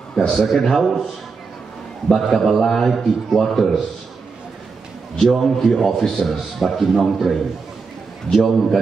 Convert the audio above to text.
Ka circuit house bad kaba lai ki quarters jong ki officers bad ki nongtrei jong ka.